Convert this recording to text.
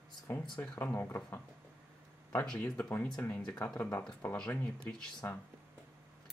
С функцией хронографа. Также есть дополнительный индикатор даты в положении 3 часа.